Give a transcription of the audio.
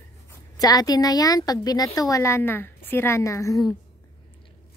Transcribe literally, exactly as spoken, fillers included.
Sa atin na yan, pag binato, wala na. Sira na.